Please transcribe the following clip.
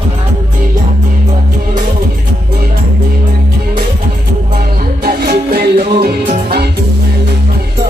Aku malah dadi pelo. Aku melu.